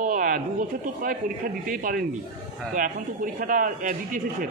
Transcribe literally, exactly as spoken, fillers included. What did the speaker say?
দু বছর তো প্রায় পরীক্ষা দিতেই পারেননি, তো এখন তো পরীক্ষাটা দিতে এসেছেন।